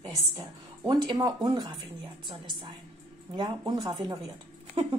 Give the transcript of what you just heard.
Beste. Und immer unraffiniert soll es sein. Ja, unraffineriert.